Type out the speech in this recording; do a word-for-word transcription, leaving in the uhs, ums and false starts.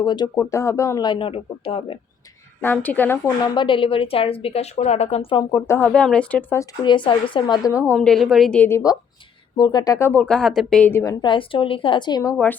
যোগাযোগ করতে হবে, অনলাইন অর্ডার করতে হবে। নাম, ঠিকানা, phone number, delivery charge বিকাশ করে অর্ডার কনফার্ম করতে হবে। আমরা stayed fast courier সার্ভিসের মাধ্যমে হোম ডেলিভারি দিয়ে দিব। বোরকার টাকা বোরকা হাতে পেয়ে দিবেন। প্রাইসটাও লেখা আছে, ইমো হোয়াটসঅ্যাপ।